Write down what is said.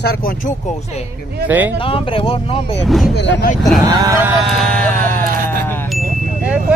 Con Chuco usted. ¿Sí? No, hombre, vos no, hombre, aquí de la maestra. Ah.